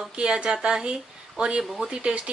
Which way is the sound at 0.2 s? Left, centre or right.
Right.